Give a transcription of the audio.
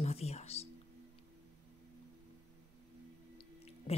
Dios.